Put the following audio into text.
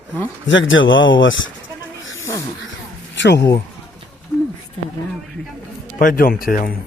Як дела у вас? Чого? Ну, стара вже. Пойдемте, я вам.